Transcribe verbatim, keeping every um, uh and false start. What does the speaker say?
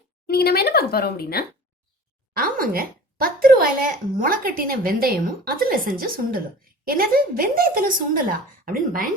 இன்னைக்கு நம்ம என்ன பார்க்க போறோம் அப்படின்னா, ஆமாங்க, பத்து ரூபாயில முளைக்கட்டின வெந்தயமும் அதுல செஞ்ச சுண்டலும். என்னது வெந்தயத்துல சுண்டலா அப்படின்னு பயங்கர.